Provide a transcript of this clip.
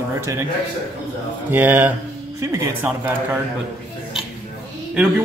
Rotating. Yeah. Fumigate's not a bad card, but it'll be